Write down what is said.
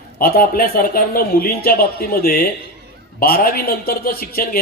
आता आपल्या सरकारनं मुलींच्या बाबतीमध्ये 12वी नंतरचं शिक्षण.